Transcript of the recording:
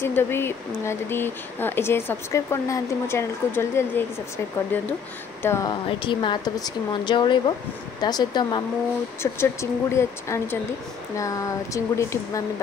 ନିଶ୍ଚିନ୍ତ ବି ଯଦି ଏଯାଏଁ ସବସ୍କ୍ରାଇବ୍ କରିନାହାନ୍ତି ମୋ ଚ୍ୟାନେଲକୁ, ଜଲ୍ଦି ଜଲ୍ଦି ଯାଇକି ସବସ୍କ୍ରାଇବ୍ କରିଦିଅନ୍ତୁ। ତ ଏଠି ମା ତ ବସିକି ମଞ୍ଜା ଓଳେଇବ, ତା ସହିତ ମାମୁଁ ଛୋଟ ଛୋଟ ଚିଙ୍ଗୁଡ଼ି ଆଣିଛନ୍ତି। ଚିଙ୍ଗୁଡ଼ି ଏଠି ଆମେ।